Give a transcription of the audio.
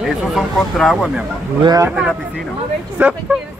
Esos son contra agua, mi amor. Ya. En la piscina.